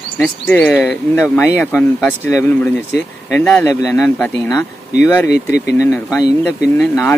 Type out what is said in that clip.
Next இந்த my account first level முடிஞ்சிருச்சு. ரெண்டாவது லெவல் என்னன்னு பார்த்தீங்கன்னா your V3 பின்னுன்னு இருக்கும். இந்த பின்னு 4.